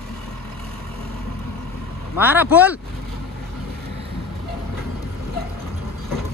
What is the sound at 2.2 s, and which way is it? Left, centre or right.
Speech, centre.